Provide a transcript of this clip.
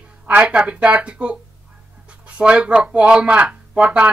आएका विद्यार्थीको सहयोग र पहलमा प्रदान।